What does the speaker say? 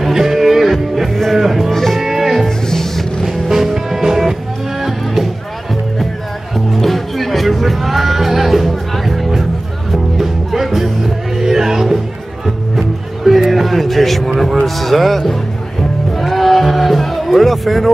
In case you're wondering where this is at, right off.